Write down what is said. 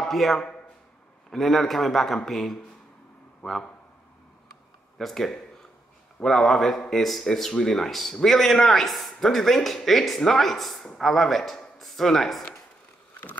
Up here, and then not coming back and paying. Well, that's good. What I love it is it's really nice. Really nice. Don't you think? It's nice. I love it. It's so nice.